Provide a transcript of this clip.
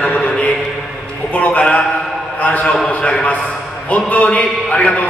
ことに心から感謝を申し上げます。本当にありがとう。